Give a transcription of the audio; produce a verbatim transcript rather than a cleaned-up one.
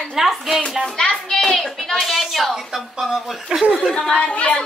Last game, last Last game, Pinoy Henyo. Sakit ang pangako. Nanganti yan.